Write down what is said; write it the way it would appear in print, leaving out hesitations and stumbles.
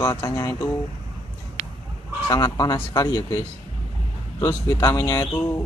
Cuacanya itu sangat panas sekali ya guys. Terus vitaminnya itu